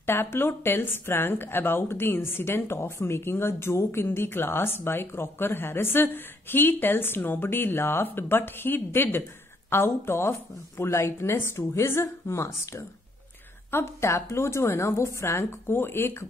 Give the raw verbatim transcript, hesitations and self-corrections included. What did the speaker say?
Taplow tells Frank about the incident of making a joke in the class by Crocker Harris. He tells nobody laughed, but he did out of politeness to his master. अब टैपलो जो है ना, वो Frank को एक